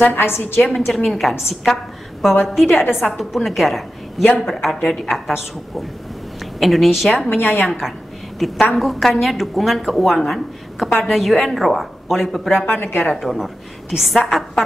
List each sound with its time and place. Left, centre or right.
0.0 s a woman's voice: left
0.7 s a woman's voice: centre
6.6 s speech: centre
7.2 s a woman's voice: left
7.6 s speech: centre
12.6 s a woman's voice: left
13.1 s speech: centre